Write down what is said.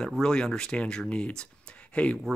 That really understands your needs. Hey, we're